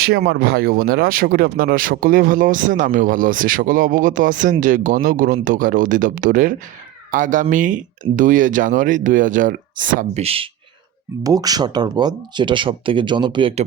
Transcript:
আমার ভাই ও বোনেরা, আশা করি আপনারা সকলেই ভালো আছেন, আমিও ভালো আছি। সকলে অবগত আছেন যে গণগ্রন্থাগার অধিদপ্তরের আগামী 2 জানুয়ারি 2026 বুক শটার পদ, যেটা সবথেকে জনপ্রিয় একটা।